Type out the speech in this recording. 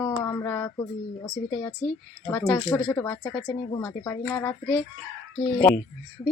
আমরা খুবই অসুবিধায় আছি। ছোটো ছোটো বাচ্চা কাচ্চা নিয়ে ঘুমাতে পারি না রাত্রে কি।